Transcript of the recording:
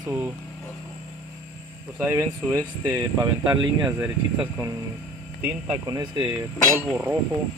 Pues ahí ven su para aventar líneas derechitas con tinta, con ese polvo rojo.